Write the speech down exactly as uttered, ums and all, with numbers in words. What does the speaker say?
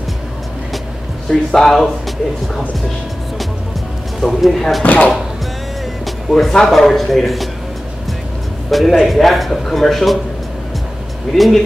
Street styles into competition. So we didn't have help. We were taught by originators, but in that gap of commercial, we didn't get